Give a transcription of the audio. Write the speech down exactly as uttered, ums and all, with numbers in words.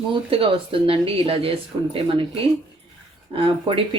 స్మూత్గా వస్తుందండి ఇలా చేసుకుంటే మనకి. పొడి.